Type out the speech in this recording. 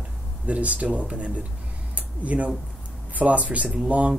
that is still open-ended. You know, philosophers have long